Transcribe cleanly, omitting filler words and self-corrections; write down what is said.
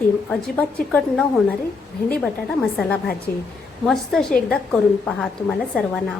अजिबात चिकट न होणारी भेंडी बटाटा मसाला भाजी मस्त अशी एकदा करून पहा, तुम्हाला सर्वांना.